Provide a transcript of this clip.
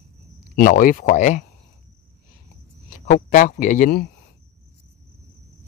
Nổi khỏe, hút cá hút dễ dính.